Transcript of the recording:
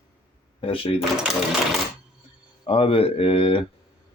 Her şeyi de göstereyim. Abi.